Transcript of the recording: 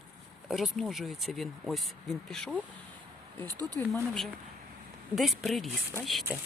Розмножується він, ось він пішов. І ось тут він в мене вже десь приріс, бачите?